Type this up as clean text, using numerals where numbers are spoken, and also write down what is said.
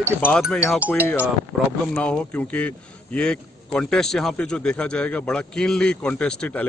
कि बाद में यहाँ कोई प्रॉब्लम ना हो, क्योंकि ये कॉन्टेस्ट यहाँ पे जो देखा जाएगा बड़ा कीनली कॉन्टेस्टेड।